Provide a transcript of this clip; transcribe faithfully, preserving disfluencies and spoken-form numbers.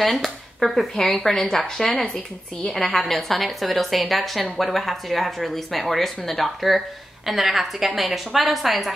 For preparing for an induction, as you can see, and I have notes on it, so it'll say induction, what do I have to do? I have to release my orders from the doctor, and then I have to get my initial vital signs. I